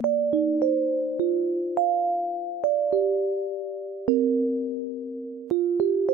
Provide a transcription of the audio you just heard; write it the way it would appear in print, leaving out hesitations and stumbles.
(no speech)